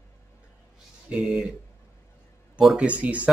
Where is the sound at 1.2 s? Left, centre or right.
Centre.